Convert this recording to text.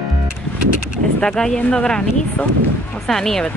Está cayendo granizo, o sea, nieve.